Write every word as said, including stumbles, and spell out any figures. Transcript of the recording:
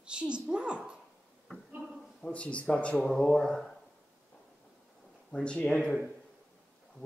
She's black. Well, she's got your aura. When she entered,